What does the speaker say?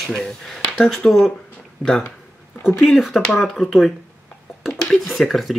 Так что, да, купили фотоаппарат крутой, купите себе картридж.